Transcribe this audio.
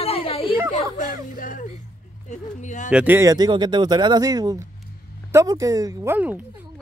¿Y a ti con qué te gustaría? Ah, sí, no, porque igual.